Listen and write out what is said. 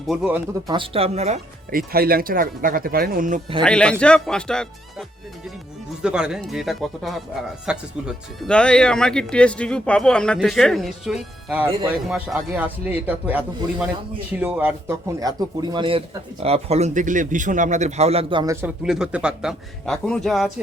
বলবো অন্তত 5টা আপনারা এই থাই ল্যাংচা লাগাতে পারেন অন্য থাই ল্যাংচা 5টা। যদি বুঝতে পারবেন যে এটা কতটা সাকসেসফুল হচ্ছে। দাদা, এই আমরা কি টেস্ট রিভিউ পাবো আপনার থেকে? নিশ্চয়ই নিশ্চয়ই। কয়েক মাস আগে আসলে এটা তো এত পরিমাণে ছিল, আর তখন এত পরিমাণের ফলন দেখলে ভীষণ আপনাদের ভালো লাগতো, আপনাদের সাথে তুলে ধরতে পারতাম। এখনও যা আছে।